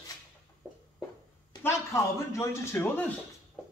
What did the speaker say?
That carbon joined to two others.